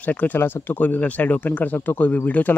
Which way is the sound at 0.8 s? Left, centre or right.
Left.